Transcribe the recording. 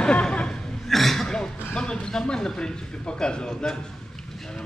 Ну, Володя нормально, в принципе, показывал, да?